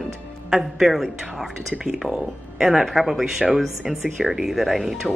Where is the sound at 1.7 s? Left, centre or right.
Centre.